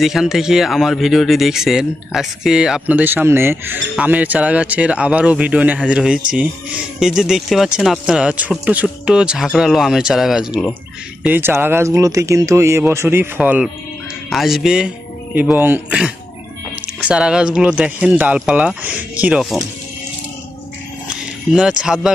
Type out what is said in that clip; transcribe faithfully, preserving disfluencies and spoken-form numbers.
যেখান থেকে আমার ভিডিওটি দেখছেন, আজকে আপনাদের সামনে আমের চারা গাছের আবারও ভিডিও নিয়ে হাজির হয়েছি। এই যে দেখতে পাচ্ছেন আপনারা ছোট্ট ছোট্ট ঝাঁকড়ালো আমের চারা গাছগুলো, এই চারা গাছগুলোতে কিন্তু এবছরই ফল আসবে এবং চারা গাছগুলো দেখেন ডালপালা কীরকম। আপনারা ছাদ।